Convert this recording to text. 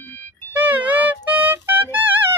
(no speech)